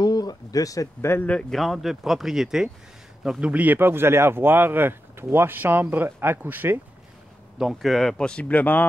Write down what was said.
De cette belle grande propriété. Donc n'oubliez pas, vous allez avoir trois chambres à coucher. Donc possiblement.